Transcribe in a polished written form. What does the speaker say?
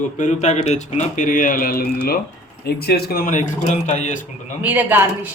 పెరుగు ప్యాకెట్ తెచ్చుకున్నా, పెరుగు వేయాలి. ఇందులో ఎగ్స్ వేసుకుందాం. మనం ఎగ్స్ కూడా ట్రై చేసుకుంటున్నాం. మీద గార్నిష్.